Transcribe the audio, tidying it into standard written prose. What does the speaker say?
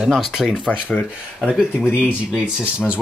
A nice clean fresh food, and a good thing with the Eezibleed system as